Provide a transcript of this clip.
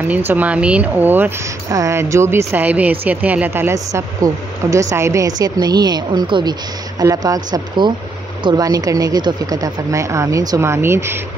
आमीन सुम्मा आमीन। और जो भी साहिब हैसियत है अल्लाह ताला सबको, और जो साहिब हैसियत नहीं है उनको भी अल्लाह पाक सबको कुर्बानी करने की तौफ़ीक़ अता फ़रमाए। आमीन सुम्मा आमीन।